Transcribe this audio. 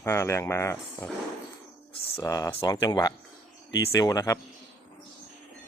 5 แรงม้า2จังหวะ ดีเซลนะครับ